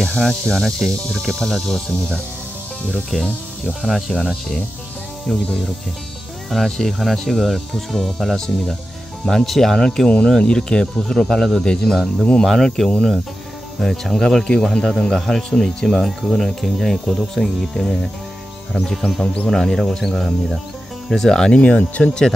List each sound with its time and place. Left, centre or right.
0.0 s speech: centre
11.6 s speech: centre
11.9 s speech: centre
19.2 s speech: centre
21.5 s speech: left